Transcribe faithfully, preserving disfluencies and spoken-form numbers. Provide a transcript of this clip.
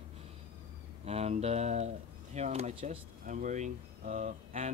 And uh, here on my chest, I'm wearing uh, N.